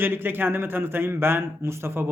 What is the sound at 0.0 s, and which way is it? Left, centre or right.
Speech, right.